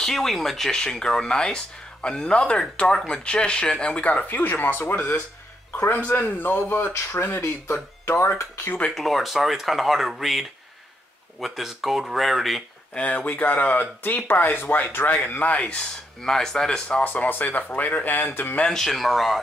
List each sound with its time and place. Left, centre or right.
0.0 s speech: centre; by 4.9 s left
4.9 s speech: left
8.0 s a sound: left
8.9 s speech: centre
12.9 s speech: left
16.2 s speech: centre
17.0 s speech: left
18.7 s speech: centre